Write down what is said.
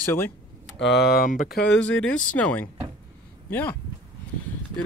Silly. Because it is snowing. Yeah. It